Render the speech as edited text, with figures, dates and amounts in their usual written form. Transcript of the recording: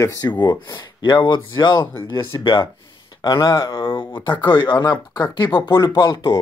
Всего. Я вот взял для себя. Она такой, она как типа полупальто.